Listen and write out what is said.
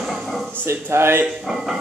Sit tight.